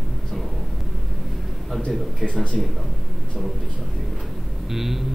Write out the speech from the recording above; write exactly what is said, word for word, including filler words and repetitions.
そのある程度計算資源が揃ってきたということで。うん。